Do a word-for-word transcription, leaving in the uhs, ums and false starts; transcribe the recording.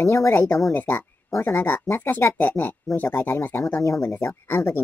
日本語ではいいと思うんですが、この人なんか懐かしがってね、文章書いてありますから、元の日本文ですよ。あの時。